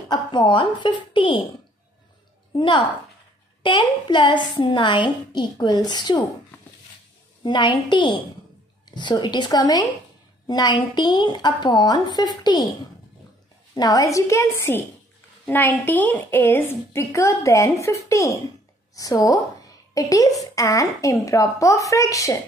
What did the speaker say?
Upon 15. Now 10 plus 9 equals to 19. So it is coming 19 upon 15. Now as you can see, 19 is bigger than 15. So it is an improper fraction.